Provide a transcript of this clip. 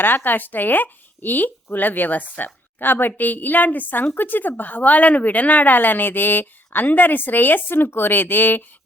పరాకాష్ఠయే ఈ కుల వ్యవస్థ. కాబట్టి ఇలాంటి సంకుచిత భావాలను విడనాడాలనేదే, అందరి శ్రేయస్సును కోరేదే.